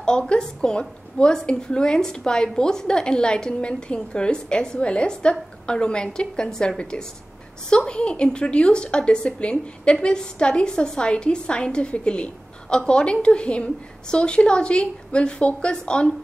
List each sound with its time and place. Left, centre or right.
0.3 s a woman's voice: centre